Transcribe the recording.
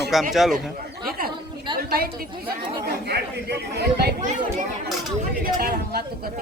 કામ ચાલુ છે.